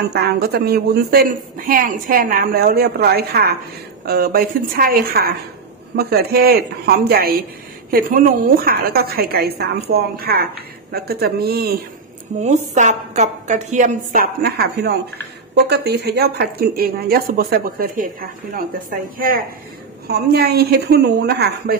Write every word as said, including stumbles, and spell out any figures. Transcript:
ต่างๆ ก็จะมีวุ้นเส้นแห้งแช่น้ำแล้วเรียบร้อยค่ะเออใบขึ้นช่ายค่ะ มะเขือเทศหอมใหญ่เห็ดหูหนูค่ะแล้วก็ไข่ไก่สามฟองค่ะแล้วก็จะมีหมูสับกับกระเทียมสับนะคะพี่น้องปกติถ้าเย่าผัดกินเองนะย่าสุบใส่มะเขือเทศค่ะพี่น้องจะใส่แค่ หอมใหญ่เห็ดหูหนูนะคะใบ